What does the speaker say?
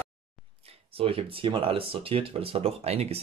So, ich habe jetzt hier mal alles sortiert, weil es war doch einiges.